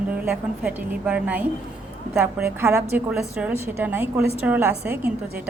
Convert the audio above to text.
আলহামদুলিল্লাহ এখন fatty liver নাই। তারপরে খারাপ যে কোলেস্টেরল সেটা নাই, কোলেস্টেরল আছে কিন্তু যেটা।